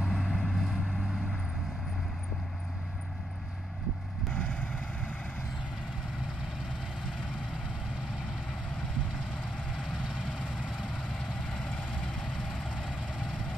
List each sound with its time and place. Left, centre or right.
0.0 s vehicle: centre
4.3 s vehicle: left
9.7 s vehicle: centre
11.0 s vehicle: centre